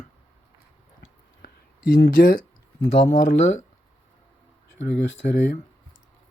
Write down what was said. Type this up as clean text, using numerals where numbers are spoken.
İnce damarlı, şöyle göstereyim.